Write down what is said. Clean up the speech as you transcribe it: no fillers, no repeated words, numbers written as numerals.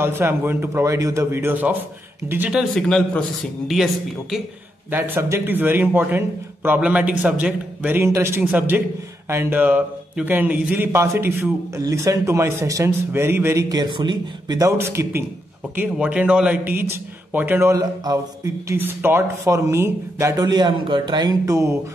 Also, I'm going to provide you the videos of digital signal processing, DSP. Okay, that subject is very important, problematic subject, very interesting subject, and you can easily pass it if you listen to my sessions very, very carefully without skipping. Okay, what and all I teach, what and all it is taught for me, that only I'm trying to